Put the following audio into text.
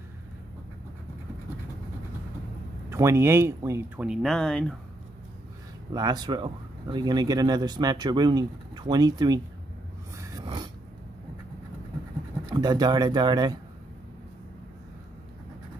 28, we need 29. Last row. Are we going to get another Smatcheroonie? 23. The darta darta.